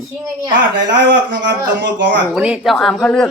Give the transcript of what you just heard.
ทิ้งไอ้เนี่ย ป้าใส่ร้ายว่าน้องอามขโมยของอ่ะ โอ้โหนี่เจ้าอามเขาเลือก